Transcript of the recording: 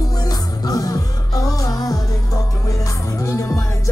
With us, oh, they fucking with us. 2년 만에.